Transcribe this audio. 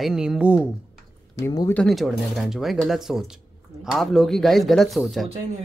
भाई नींबू भी तो नहीं छोड़ने प्रियांशु भाई, गलत सोच आप लोगों की गाइस, गलत सोच है।